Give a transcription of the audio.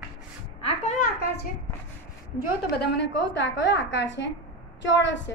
આ કયો આકાર છે? જો તો બધા મને કહો તો આ કયો આકાર છે? ચોરસ છે.